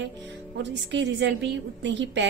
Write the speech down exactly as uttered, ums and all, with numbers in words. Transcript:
और इसके रिजल्ट भी उतने ही।